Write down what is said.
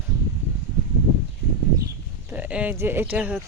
তো এই যে এটা হচ্ছে।